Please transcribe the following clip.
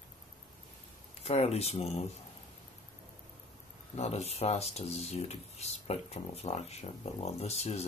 Fairly smooth. Not as fast as you'd expect from a flagship, but well, this is